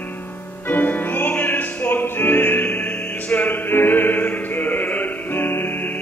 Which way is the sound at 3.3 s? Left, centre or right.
Left.